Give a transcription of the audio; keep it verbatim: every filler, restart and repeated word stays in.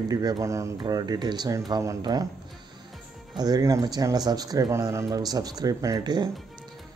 எப்படி பே பண்ணணுன்ற டீட்டெயில்ஸும் இன்ஃபார்ம் பண்ணுறேன். அது வரைக்கும் நம்ம சேனலை சப்ஸ்கிரைப் பண்ணாத நண்பர்கள் சப்ஸ்கிரைப் பண்ணிவிட்டு.